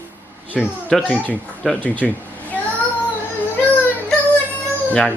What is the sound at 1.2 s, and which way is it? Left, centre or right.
Speech, centre.